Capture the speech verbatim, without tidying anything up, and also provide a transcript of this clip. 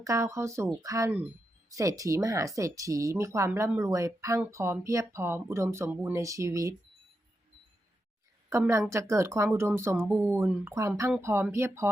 ก้าวเข้าสู่ขั้นเศรษฐีมหาเศรษฐีมีความร่ำรวยพรั่งพร้อมเพียบพร้อมอุดมสมบูรณ์ในชีวิต กำลังจะเกิดความอุดมสมบูรณ์ ความพรั่งพร้อมเพียบพร้อม